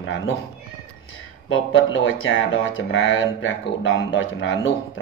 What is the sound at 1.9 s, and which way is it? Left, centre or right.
Speech, left.